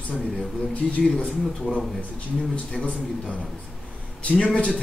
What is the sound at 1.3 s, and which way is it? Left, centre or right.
Speech, centre.